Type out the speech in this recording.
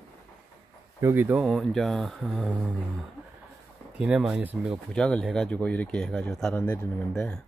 여기도 이제 디네마 아니습니까? 부작을 해가지고 이렇게 해가지고 달아내리는 건데.